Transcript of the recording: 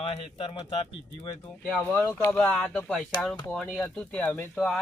ખેતરમાં ચા પીધી હોય તો. તે અમારું ખબર, આ તો પૈસાનું પાણી હતું તે અમે તો.